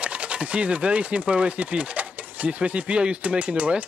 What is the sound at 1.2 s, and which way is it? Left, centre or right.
Speech, right.